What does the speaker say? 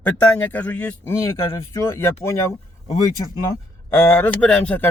Питання, кажу, є? Ні, каже, все, я поняв, вичерпно. Розберемося, каже.